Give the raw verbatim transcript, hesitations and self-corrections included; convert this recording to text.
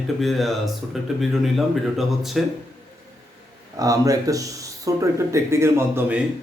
একটা ছোট একটা ভিডিও নিলাম। ভিডিওটা হচ্ছে আমরা একটা ছোট একটা টেকনিকের মাধ্যমে।